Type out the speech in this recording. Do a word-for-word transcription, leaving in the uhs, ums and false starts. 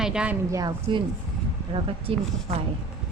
ด้ายมันยาวขึ้น เราก็จิ้มเข้าไป